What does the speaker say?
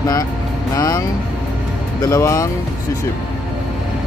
Na ng dalawang sisip.